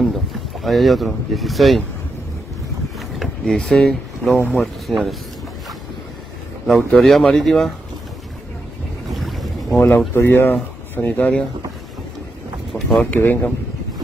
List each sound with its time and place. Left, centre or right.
0.7 s speech: centre
3.2 s speech: centre
6.9 s speech: centre
9.1 s boat: centre
9.8 s speech: left; by 11.4 s centre
12.7 s a sound: centre
13.0 s speech: left